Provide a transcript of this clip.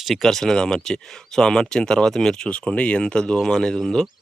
Stickers అనేది అమర్చి. So అమర్చిన తర్వాత మీరు చూసుకోండి ఎంత దోమ అనేది ఉందో.